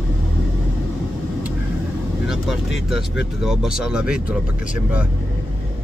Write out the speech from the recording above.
Una partita, aspetta, devo abbassare la ventola perché sembra.